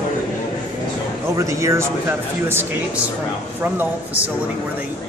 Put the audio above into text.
Over the years, we've had a few escapes from the old facility where they